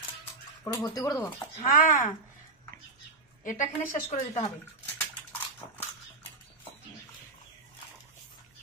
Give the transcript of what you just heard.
পুরো ভর্তি করে দেবো? হ্যাঁ, এটা এখানে শেষ করে দিতে হবে।